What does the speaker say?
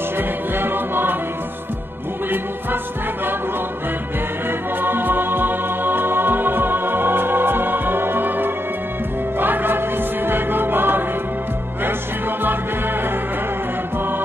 შენი დღე რომ არის, მუღლი მუხას ხედავ რომ ვერ გერევა. კარგად ვიცი მეგობარი, ფერში რომ არ გერევა.